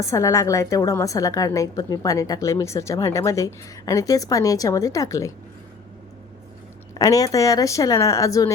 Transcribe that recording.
मसाला लागला आहे तेवढा मसाला काढण्या इतपत मी पाणी टाकलं आहे मिक्सरच्या भांड्यामध्ये आणि तेच पाणी याच्यामध्ये टाकलं आहे. आणि आता या रश्श्याला ना अजून.